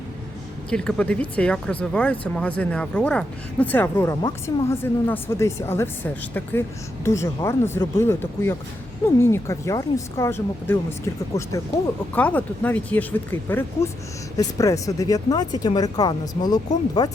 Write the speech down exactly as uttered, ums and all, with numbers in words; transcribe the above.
Тільки подивіться, як розвиваються магазини Аврора. Ну, це Аврора Максі магазин у нас в Одесі, але все ж таки дуже гарно зробили таку, як, ну, міні-кав'ярню, скажімо. Подивимось, скільки коштує кова- кава. Тут навіть є швидкий перекус. Еспресо дев'ятнадцять, американо з молоком.